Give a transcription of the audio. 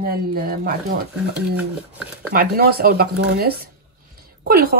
المعدنوس أو البقدونس، كل.